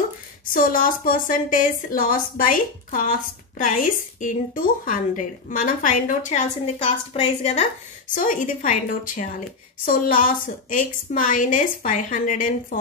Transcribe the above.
So loss percentage, loss by cost price into 100. మనం find out చేయాల్సింది cost price కదా, so ఇది find out చేయాలి. So loss X minus 500.